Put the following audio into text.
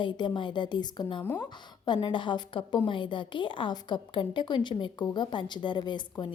అయితే మైదా తీసుకున్నాము. 1.5 cup మైదాకి half cup కంటే కొంచెం ఎక్కువగా పంచదార వేసుకొని.